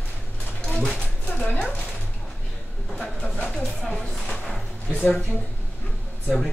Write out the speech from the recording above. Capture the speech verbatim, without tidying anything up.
C D, nie? Tak, dobra, to jest całość. Is everything? Is everything?